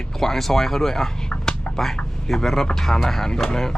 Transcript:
ขวางซอยเขาด้วยอ่ะ ไปเดี๋ยวไปรับประทานอาหารก่อนนะ